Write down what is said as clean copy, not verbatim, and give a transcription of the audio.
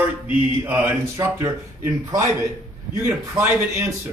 The instructor in private, you get a private answer.